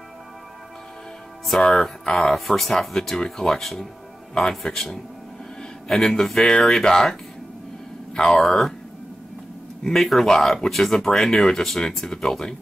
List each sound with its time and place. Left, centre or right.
1.7 s speech: centre
5.6 s a sound: centre
6.3 s speech: centre
8.3 s speech: centre
9.8 s speech: centre